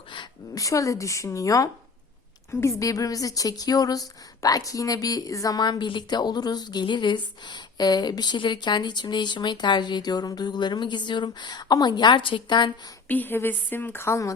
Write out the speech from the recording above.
Şöyle düşünüyor. Biz birbirimizi çekiyoruz. Belki yine bir zaman birlikte oluruz, geliriz. Bir şeyleri kendi içimde yaşamayı tercih ediyorum. Duygularımı gizliyorum. Ama gerçekten bir hevesim kalmadı.